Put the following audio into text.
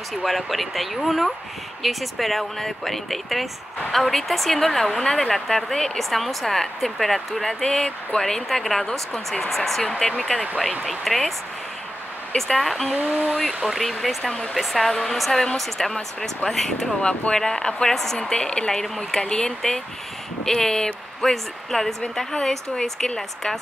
Igual a 41 y hoy se espera una de 43. Ahorita siendo la 1 de la tarde estamos a temperatura de 40 grados con sensación térmica de 43. Está muy horrible, está muy pesado, no sabemos si está más fresco adentro o afuera. Afuera se siente el aire muy caliente. Pues la desventaja de esto es que las casas